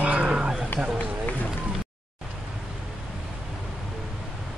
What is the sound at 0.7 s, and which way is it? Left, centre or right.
Speech, left.